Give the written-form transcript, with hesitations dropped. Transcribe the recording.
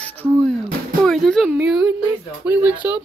Alright, there's a mirror in there. When he wakes up.